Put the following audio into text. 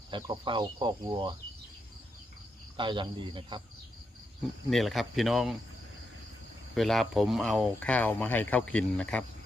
แล้วก็เฝ้าคอกวัว ได้อย่างดีนะครับ นี่แหละครับพี่น้อง เวลาผมเอาข้าวมาให้เขากินนะครับ